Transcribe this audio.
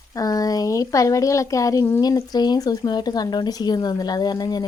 ഈ പരിപാടികളൊക്കെ ആരും ഇങ്ങനെ ഇത്രയും സൂക്ഷ്മമായിട്ട് കണ്ടുകൊണ്ടിരിക്കുമെന്ന് തോന്നുന്നില്ല. അത് കാരണം ഞാൻ.